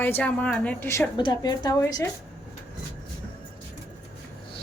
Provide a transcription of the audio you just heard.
પાયજામા અને T shirt બધા પહેરતા હોય છે.